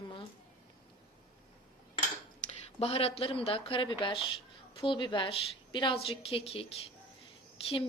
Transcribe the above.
Baharatlarım da karabiber, pul biber, birazcık kekik, kimyon.